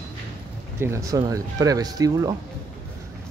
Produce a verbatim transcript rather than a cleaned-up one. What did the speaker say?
Tiene la zona del prevestíbulo.